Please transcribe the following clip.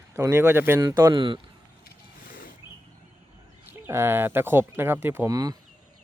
ตรงนี้ก็จะเป็นต้น ตะขบนะครับที่ผม